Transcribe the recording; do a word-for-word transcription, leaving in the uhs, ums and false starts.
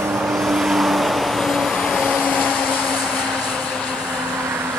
(no speech)